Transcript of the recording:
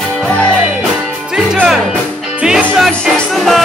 Hey, teacher, please keep the